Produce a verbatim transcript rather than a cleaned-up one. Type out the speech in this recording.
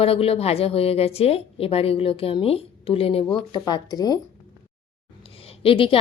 বড়াগুলো ভাজা হয়ে গেছে, এবার এগুলোকে আমি তুলে নেব একটা পাত্রে। এদিকে।